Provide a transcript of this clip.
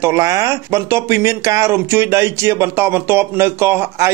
តុលា បន្ទាប់ពីមានការរំជួយដីជាបន្តបន្ទាប់នៅកោះ